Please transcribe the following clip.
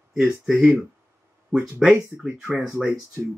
is Tehillim, which basically translates to